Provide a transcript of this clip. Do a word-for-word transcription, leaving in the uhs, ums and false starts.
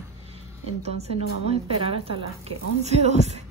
Entonces nos vamos a esperar hasta las que once, doce.